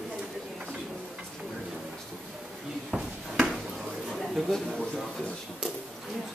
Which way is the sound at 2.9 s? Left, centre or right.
Centre.